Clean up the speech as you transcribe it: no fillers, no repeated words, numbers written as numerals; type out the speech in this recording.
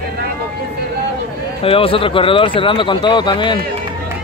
Ahí vemos otro corredor cerrando con todo también.